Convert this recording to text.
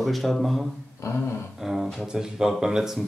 Doppelstart mache. Ah. Tatsächlich war auch beim letzten